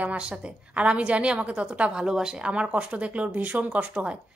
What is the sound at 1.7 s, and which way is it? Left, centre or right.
A woman's voice, centre.